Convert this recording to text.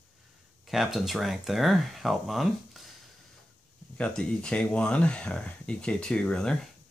Captain's rank there, Hauptmann. Got the EK1, or EK2 rather.